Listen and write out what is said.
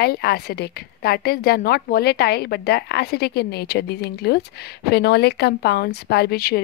Acidic. That is, they are not volatile, but they are acidic in nature. These includes phenolic compounds, barbiturates,